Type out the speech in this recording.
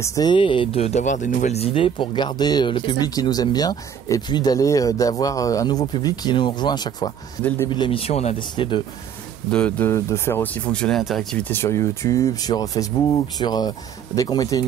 Et d'avoir des nouvelles idées pour garder le public qui nous aime bien et puis d'avoir un nouveau public qui nous rejoint à chaque fois. Dès le début de l'émission, on a décidé de faire aussi fonctionner l'interactivité sur YouTube, sur Facebook, dès qu'on mettait une